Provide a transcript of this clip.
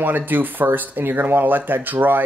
Want to do first, and you're going to want to let that dry.